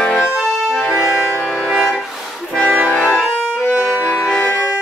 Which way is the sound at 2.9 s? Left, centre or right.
Left.